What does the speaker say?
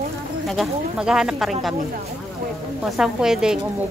Maghahanap pa rin kami kung saan pwedeng umupo.